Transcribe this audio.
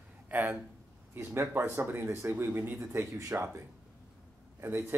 And he's met by somebody and they say, we need to take you shopping. And they take